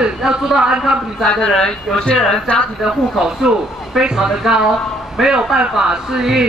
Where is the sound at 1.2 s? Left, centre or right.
Centre.